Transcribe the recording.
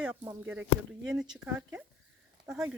Yapmam gerekiyordu. Yeni çıkarken daha güzel.